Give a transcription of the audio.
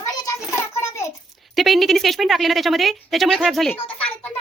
ते पेननी तिने sketch pen टाकले ना त्याच्यामध्ये, त्याच्यामुळे खराब झाले.